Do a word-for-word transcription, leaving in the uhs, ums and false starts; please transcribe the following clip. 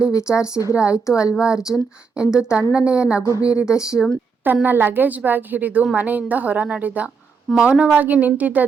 ವಿಚಾರಿಸಿದ್ರೆ ಆಯ್ತು ಅಲ್ವಾ ಅರ್ಜುನ್ ಎಂದು ತಣ್ಣನೆಯ ನಗು ಬೀರಿದ ಶಿವಮ್ ತನ್ನ ಲಗೇಜ್ ಬ್ಯಾಗ್ ಹಿಡಿದು ಮನೆಯಿಂದ ಹೊರನಡೆದ. ಮೌನವಾಗಿ ನಿಂತಿದ್ದ.